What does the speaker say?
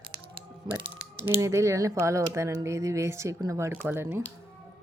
But నేనైతే ఇలానే follow అవుతానండి, ఇది వేస్ట్ చేయకుండా వాడుకోవాలని.